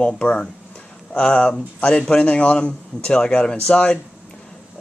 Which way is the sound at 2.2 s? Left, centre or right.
Left.